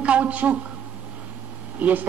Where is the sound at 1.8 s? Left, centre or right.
Right.